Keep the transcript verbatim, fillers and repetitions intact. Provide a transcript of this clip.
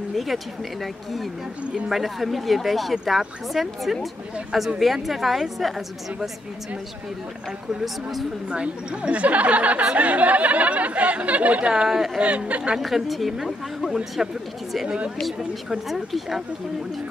Negativen Energien in meiner Familie, welche da präsent sind, also während der Reise, also sowas wie zum Beispiel Alkoholismus von meinen Generationen oder ähm, anderen Themen. Und ich habe wirklich diese Energie gespürt und ich konnte sie wirklich abgeben. Und ich